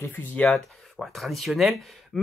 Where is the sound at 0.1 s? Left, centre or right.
Left.